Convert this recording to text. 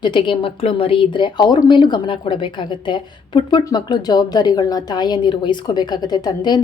ಜೊತೆಗೆ ಮಕ್ಕಳು ಮರಿ ಇದ್ದರೆ ಅವ್ರ ಮೇಲೂ ಗಮನ ಕೊಡಬೇಕಾಗತ್ತೆ. ಪುಟ್ಟ ಪುಟ್ಟ ಮಕ್ಕಳು ಜವಾಬ್ದಾರಿಗಳನ್ನ ತಾಯಂದಿರು ವಹಿಸ್ಕೋಬೇಕಾಗತ್ತೆ, ತಂದೆಯಂದಿರು.